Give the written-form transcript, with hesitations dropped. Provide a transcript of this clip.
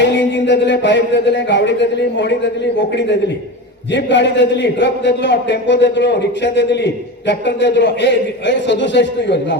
Engine दे दिले, pipe दे दिले, गावडी दे दिली, मोहडी दे दिली, बोकडी दे दिली, जीप गाडी दे दिली, ट्रक दे दिलो, टेम्पो दे दिलो, रिक्षा दे दिली, ट्रॅक्टर दे दिलो. ए 67 योजना.